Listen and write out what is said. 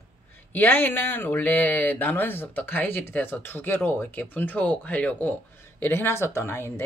이 아이는 원래 난원에서부터 가위질이 돼서 두 개로 이렇게 분촉하려고 이렇게 해놨었던 아이인데.